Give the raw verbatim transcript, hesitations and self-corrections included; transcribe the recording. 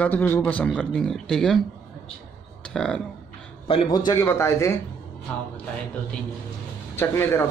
तो फिर उसको भस्म कर देंगे, ठीक है। अच्छा। चलो, पहले बहुत जगह बताए थे। हाँ बताए दो तीन जगह। चकमे तेरा।